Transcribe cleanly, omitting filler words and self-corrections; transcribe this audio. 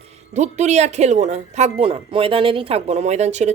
ধুত্তুরি আর খেলবো না, থাকবো না, ময়দানেরই থাকবো না, ময়দান ছেড়ে।